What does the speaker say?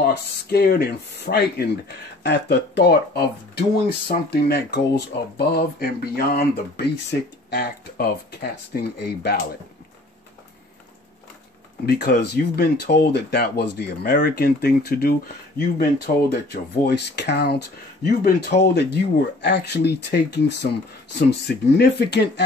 Are scared and frightened at the thought of doing something that goes above and beyond the basic act of casting a ballot. Because you've been told that that was the American thing to do. You've been told that your voice counts. You've been told that you were actually taking some significant